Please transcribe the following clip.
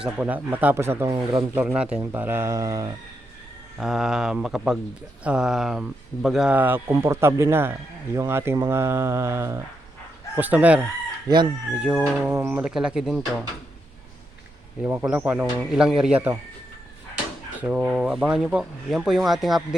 Na po na, matapos na tong ground floor natin para makapag baga komportable na yung ating mga customer. Yan, medyo malaki-laki din to. Ewan ko lang kung anong ilang area to. So, abangan nyo po. Yan po yung ating update.